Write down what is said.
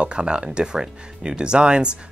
They'll come out in different new designs.